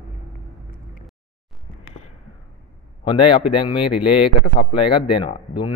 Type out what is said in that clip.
හොඳයි, අපි දැන් මේ රිලේ එකට සප්ලයි එකක් දෙනවා. දුන්න.